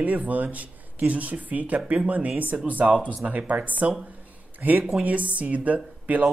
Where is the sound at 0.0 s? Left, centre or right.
Right.